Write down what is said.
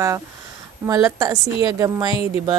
malata siya gamay, di ba?